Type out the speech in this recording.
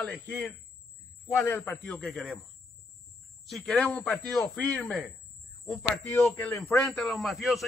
Elegir cuál es el partido que queremos. Si queremos un partido firme, un partido que le enfrente a los mafiosos.